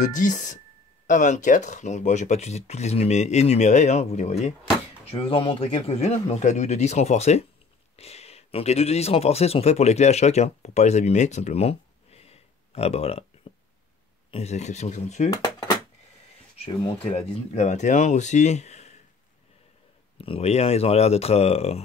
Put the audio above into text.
De 10 à 24. Donc bon, je vais pas toutes les énumérer, hein, vous les voyez. Je vais vous en montrer quelques-unes. Donc la douille de 10 renforcée. Donc les douilles de 10 renforcées sont faites pour les clés à choc, hein, pour pas les abîmer, tout simplement. Ah bah voilà. Les inscriptions qui sont dessus. Je vais vous montrer la 21 aussi. Donc vous voyez, hein, ils ont l'air d'être